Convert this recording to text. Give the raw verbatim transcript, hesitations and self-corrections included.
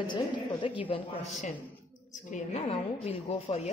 For the given question. It's clear now? Now we'll go for.